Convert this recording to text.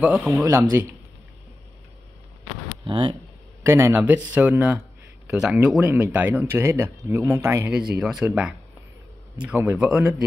Vỡ không lỗi làm gì. Đấy. Cây này là vết sơn kiểu dạng nhũ đấy, mình tẩy nó cũng chưa hết được, nhũ móng tay hay cái gì đó, sơn bạc, không phải vỡ nứt gì.